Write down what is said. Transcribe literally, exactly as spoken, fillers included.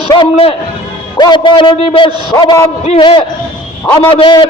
সামনে কোঅপারেটিভের সভাগৃহে আমাদের।